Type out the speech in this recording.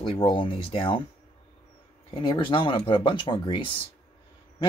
Rolling these down. Okay, neighbors, now I'm going to put a bunch more grease.